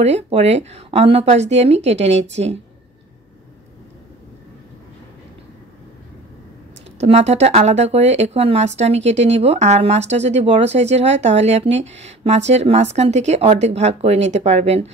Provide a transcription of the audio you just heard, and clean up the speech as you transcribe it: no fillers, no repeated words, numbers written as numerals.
করে পরে অন্য পাশ দিয়ে আমি কেটে নিচ্ছি। তো মাথাটা আলাদা করে এখন মাছটা আমি কেটে নিব। আর মাছটা যদি বড় সাইজের হয় তাহলে আপনি মাছের মাঝখান থেকে অর্ধেক ভাগ করে নিতে পারবেন।